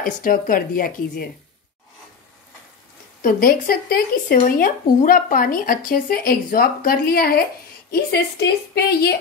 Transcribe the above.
Stir कर दिया कीजिए। तो देख सकते हैं कि सेवइयां पूरा पानी अच्छे से एब्जॉर्ब कर लिया है। इस स्टेज पे ये